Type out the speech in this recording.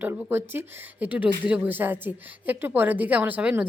টল্প করছি, একটু রোদ্দুরে বসে আছি। একটু পরের দিকে আমরা সবাই নদী।